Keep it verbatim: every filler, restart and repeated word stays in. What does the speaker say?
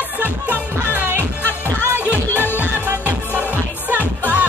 Sa kamay at tayo'y lalaban ng sabay-sabay.